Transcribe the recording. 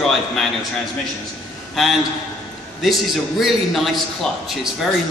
Drive manual transmissions, and this is a really nice clutch. It's very